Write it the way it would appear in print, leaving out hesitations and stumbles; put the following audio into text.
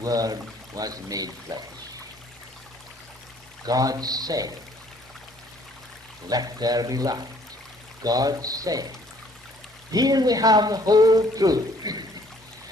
Word was made flesh. God said, "Let there be light." God said. Here we have the whole truth.